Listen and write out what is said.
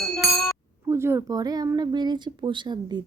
পুজোর পরে আমরা বেরিয়েছি প্রসাদ দিতে।